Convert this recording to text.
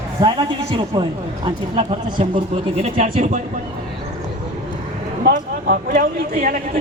जायला 150 रुपये आणि तिथला खर्च 100 रुपये, तो गेले 400 रुपये. मग अकोल्यावरून इथे यायला किती?